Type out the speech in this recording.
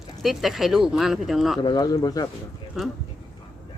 ติดแต่ไข่ลูกมานะพี่น้องเนาะ แต่ว่าร้อนบ่แซ่บนะ ฮะ